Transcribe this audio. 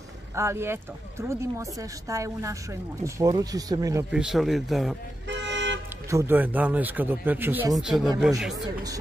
Ali eto, trudimo se šta je u našoj moći. U poruci ste mi napisali da tu do 11 kad opeče sunce da bežite.